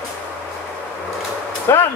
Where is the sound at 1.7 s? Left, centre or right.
Left.